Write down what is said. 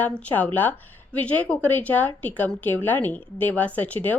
Chawla, Vijay Kukreja, Tikam Kewlani, Deva Sachdev.